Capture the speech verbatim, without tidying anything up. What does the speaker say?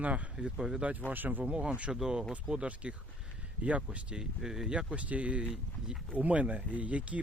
Відповідати вашим вимогам щодо господарських якостей, е, якості у мене, які.